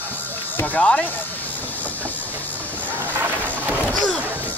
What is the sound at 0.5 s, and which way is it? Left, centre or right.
Speech, left.